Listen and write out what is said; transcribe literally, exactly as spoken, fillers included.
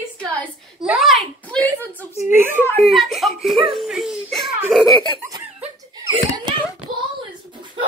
Guys, like, please, and subscribe. That's a perfect shot. And that ball is.